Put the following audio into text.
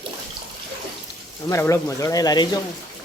અમારા વ્લોગમાં જોડાયેલા રહીજો.